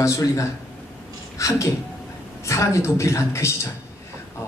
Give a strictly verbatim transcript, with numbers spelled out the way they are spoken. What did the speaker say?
술리가 함께 사랑의 도피를 한 그 시절.